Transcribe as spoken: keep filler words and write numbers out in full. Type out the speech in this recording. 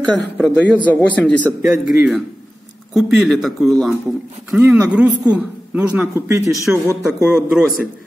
Продает за восемьдесят пять гривен. Купили такую лампу. К ней в нагрузку нужно купить еще вот такой вот дроссель.